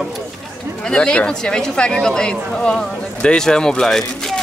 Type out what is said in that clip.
Met een lepeltje, weet je hoe vaak ik dat eet? Oh, lekker. Deze is helemaal blij.